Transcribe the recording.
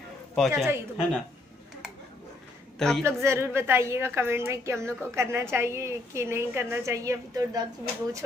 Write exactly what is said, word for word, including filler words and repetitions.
पहुंचे, है ना। तो आप लोग ज़रूर बताइएगा कमेंट में कि हम लोग को करना चाहिए कि नहीं करना चाहिए। अभी तो दक्ष भी बहुत।